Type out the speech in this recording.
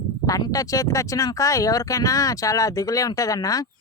పంట చేతికి వచ్చినాక ఎవరికైనా చాలా దిగులే ఉంటుందన్న.